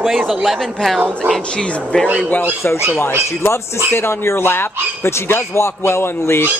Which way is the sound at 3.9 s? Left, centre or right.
Left.